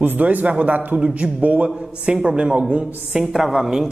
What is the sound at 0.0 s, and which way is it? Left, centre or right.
A man's voice, right.